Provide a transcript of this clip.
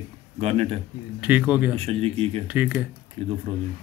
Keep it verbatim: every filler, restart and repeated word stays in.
Garnet है। ठीक हो गया। ये शजरी कीक है। ठीक है। ये दो फरोजे।